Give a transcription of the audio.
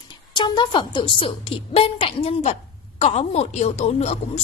Trong tác phẩm tự sự thì bên cạnh nhân vật có một yếu tố nữa cũng.